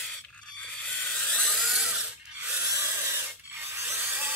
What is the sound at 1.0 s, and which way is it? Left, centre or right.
Helicopter, left.